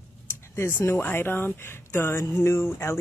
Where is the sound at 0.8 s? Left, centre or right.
Left.